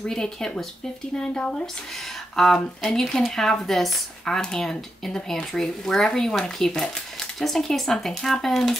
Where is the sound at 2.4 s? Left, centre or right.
Centre.